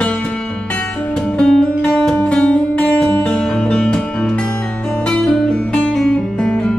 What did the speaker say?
(no speech)